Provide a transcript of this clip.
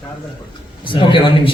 Okay, ಒಂದು ನಿಮಿಷ.